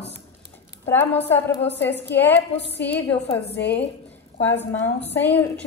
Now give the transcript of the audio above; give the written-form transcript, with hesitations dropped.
Pra mostrar pra vocês que é possível fazer com as mãos, sem